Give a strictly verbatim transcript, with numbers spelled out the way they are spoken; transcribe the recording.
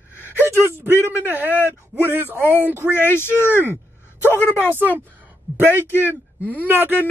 He just beat him in the head with his own creation. Talking about some bacon nugget.